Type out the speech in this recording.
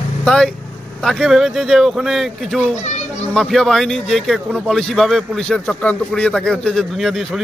তাই তাকে ভেবেছে যে ওখানে কিছু মাফিয়া বাহিনী যে কে কোনো পলিসিভাবে পুলিশের চক্রান্ত করিয়ে তাকে হচ্ছে যে দুনিয়া দিয়ে সরিয়ে।